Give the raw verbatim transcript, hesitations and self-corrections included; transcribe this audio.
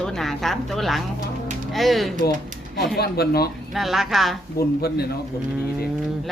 ตัวหน้าสามตัวหลัง เออ ตัวฮอดฟ้อนเพิ่นเนาะ นั่นล่ะค่ะ บุญเพิ่นเนี่ยเนาะบุญดีเด้ อืม